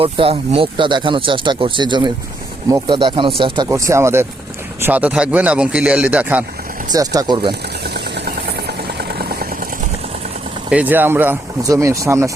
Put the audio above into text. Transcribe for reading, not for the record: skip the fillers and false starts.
মুখটা দেখানোর চেষ্টা করছি, জমির মুখটা দেখানোর চেষ্টা করছি। আমাদের সাথে থাকবেন এবং ক্লিয়ারলি দেখার চেষ্টা করবেন। এই যে আমরা জমির সামনে।